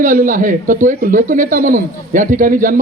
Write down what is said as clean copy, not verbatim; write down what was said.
आलेला आहे, तर तो एक लोकनेता म्हणून या ठिकाणी जन्म.